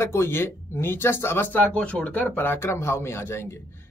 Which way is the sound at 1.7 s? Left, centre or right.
Centre.